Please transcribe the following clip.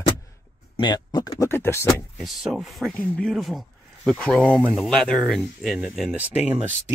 Man, look at this thing. It's so freaking beautiful. The chrome and the leather and the stainless steel.